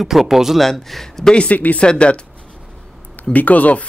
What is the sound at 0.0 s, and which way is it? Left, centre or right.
A man's voice, centre.